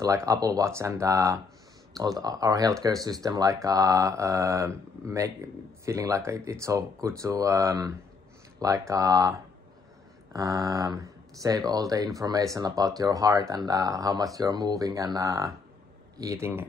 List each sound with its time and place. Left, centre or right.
0.0 s speech: centre
10.3 s speech: centre